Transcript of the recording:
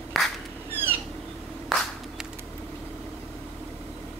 (no speech)